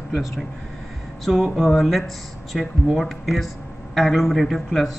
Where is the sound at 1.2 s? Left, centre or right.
Centre.